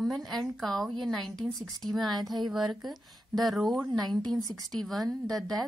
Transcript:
Women and cow ये 1960 में आया था ये work. The road 1961, the death.